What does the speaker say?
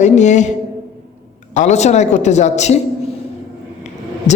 নিয়ে আলোচনায় করতে যাচ্ছি।